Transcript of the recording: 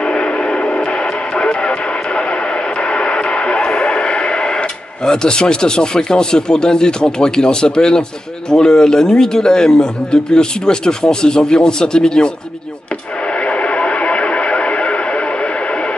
Attention, les stations fréquence pour Dundee 33 qui l'en s'appelle, pour la nuit de la M, depuis le sud-ouest France, les environs de Saint-Émilion.